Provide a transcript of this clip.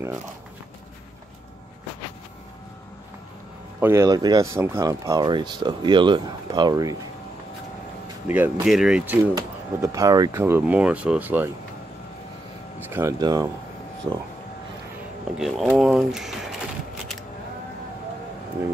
Now. Oh yeah, look, they got some kind of Powerade stuff. Yeah, look, Powerade. They got Gatorade too, but the Powerade comes with more, so it's like, it's kind of dumb. So I get orange.